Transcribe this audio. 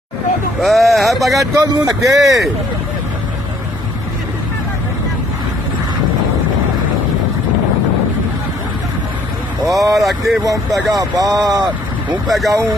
É, vai pagar todo mundo aqui. Olha aqui, vamos pegar a barra, vamos pegar um.